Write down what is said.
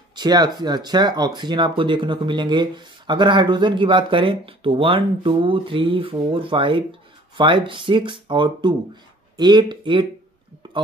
6 oxygen आपको देखने को मिलेंगे। अगर हाइड्रोजन की बात करें तो 1 2 3 4 5 5 6 और 2 8 8।